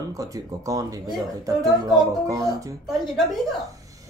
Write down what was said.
Còn chuyện của con thì bây giờ phải tập trung lo vào con chứ. Tại vì nó biết á.